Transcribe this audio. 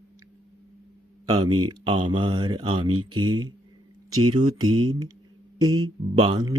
আমি আমার আমিকে চিরদিন এই বাংলা।